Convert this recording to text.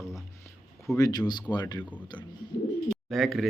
খুবই জোস কোয়ালিটির কবুতর। ব্ল্যাক।